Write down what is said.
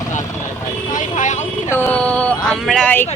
তো আমরা।